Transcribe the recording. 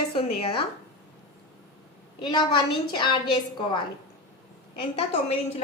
ఉంది కదా, ఇలా 1 ఇంచ్ యాడ్ చేసుకోవాలి. ఎంత? 9 ఇంచుల.